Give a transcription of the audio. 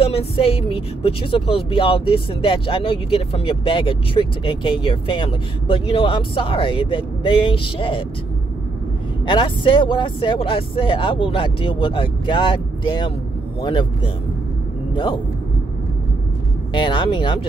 Come and save me, but you're supposed to be all this and that. I know you get it from your bag of tricks and your family, but you know, I'm sorry that they ain't shit. And I said what I said, what I said. I will not deal with a goddamn one of them. No. And I mean, I'm just